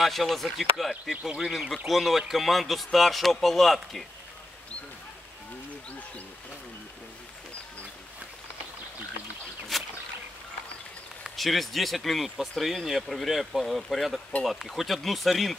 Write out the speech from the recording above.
Начала затікати. Ти повинен виконувати команду старшого палатки. Не имеет значения, право, неправо, Через 10 минут построения я проверяю порядок в палатке. Хоть одну соринку.